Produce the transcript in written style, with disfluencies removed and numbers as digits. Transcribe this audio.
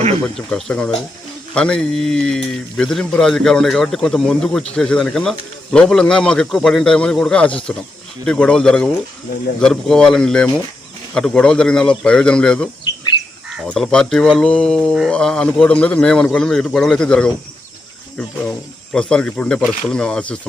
కొంచెం కష్టంగా ఉండేది. కానీ ఈ బెదిరింపు రాజకీయాలు ఉన్నాయి కాబట్టి కొంత ముందుకు వచ్చి చేసేదానికన్నా లోపలంగా మాకు ఎక్కువ పడి ఉంటాయని కూడా ఆశిస్తున్నాం. ఇటు గొడవలు జరగవు, జరుపుకోవాలని లేము. అటు గొడవలు జరిగిన వల్ల ప్రయోజనం లేదు. అవతల పార్టీ వాళ్ళు అనుకోవడం లేదు, మేము అనుకోవడం లేదు. ఇటు గొడవలు అయితే జరగవు. ప్రస్తుతానికి ఇప్పుడుండే పరిస్థితులు మేము ఆశిస్తున్నాం.